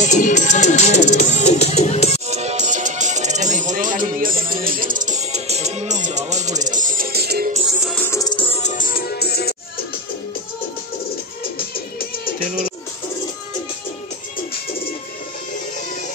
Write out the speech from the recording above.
আবার পড়ে যাবে।